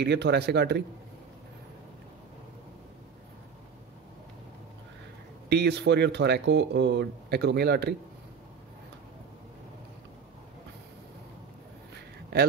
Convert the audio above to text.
Thoracic artery. T is for your thoracoacromial artery. L